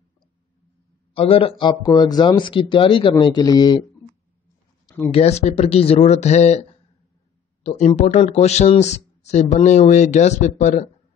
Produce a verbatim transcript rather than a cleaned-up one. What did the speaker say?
अगर आपको एग्ज़ाम्स की तैयारी करने के लिए गैस पेपर की ज़रूरत है तो इम्पोर्टेंट क्वेश्चंस से बने हुए गैस पेपर।